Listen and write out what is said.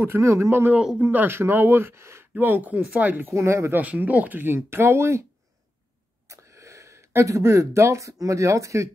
Toneel. Die man was ook een dag ouder. Die wou ook gewoon feitelijk gewoon hebben dat zijn dochter ging trouwen. En toen gebeurde dat, maar die had geen